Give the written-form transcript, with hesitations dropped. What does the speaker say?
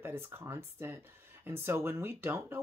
That is constant. And so when we don't know